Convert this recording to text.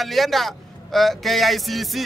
Alienda KICC.